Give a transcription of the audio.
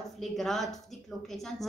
في les grades في ديك الوقيته.